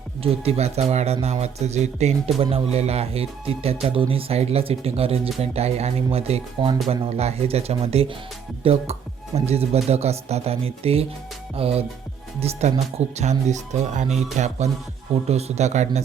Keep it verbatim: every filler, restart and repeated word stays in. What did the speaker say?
ज्योतिबाचा वाडा नावाचं जे टेंट बनवलेलं आहे, ती त्याच्या दोन्ही साईडला सिटिंग अरेंजमेंट आहे आणि मध्ये एक पॉन्ड बनवला आहे, ज्याच्यामध्ये डक म्हणजेच बदक असतात आणि ते अ, दिसताना खूप छान दिसतं आणि इथे आपण फोटोसुद्धा काढण्यास.